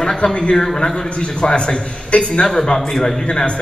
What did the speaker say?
When I come in here, when I go to teach a class, like, it's never about me. Like, you can ask.